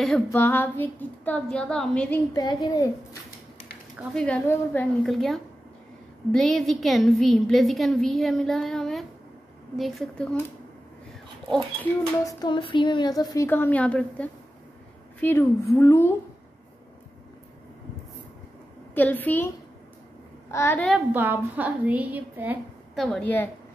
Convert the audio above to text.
बाप ये कितना ज़्यादा अमेजिंग पैक है रे, काफ़ी वैल्यूएबल पैक निकल गया। ब्लेजिकन वी है मिला है हमें, देख सकते हो। ऑक्यूलस तो हमें फ्री में मिला था, फ्री का हम यहाँ पे रखते हैं। फिर वुलू, केल्फी, अरे बाबा रे ये पैक तो बढ़िया है।